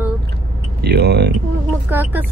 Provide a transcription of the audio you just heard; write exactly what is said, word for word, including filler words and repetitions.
Yun. Huwag magkakas.